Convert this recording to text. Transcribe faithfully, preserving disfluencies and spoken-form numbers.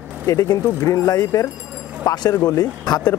এটি কিন্তু গ্রিন লাইফের পাশের গলি, হাতের।